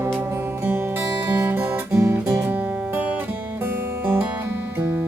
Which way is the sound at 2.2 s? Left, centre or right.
Right.